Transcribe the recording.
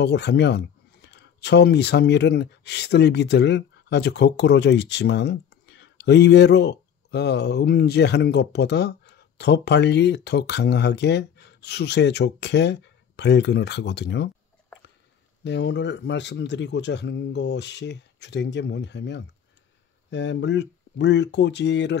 하면 처음 2, 3일은 시들비들 아주 거꾸러져 있지만 의외로 음지하는 것보다 더 빨리 더 강하게 수세 좋게 발근을 하거든요. 네, 오늘 말씀드리고자 하는 것이 주된 게 뭐냐면 물꽂이를